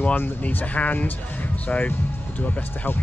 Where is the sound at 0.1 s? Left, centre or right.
Left.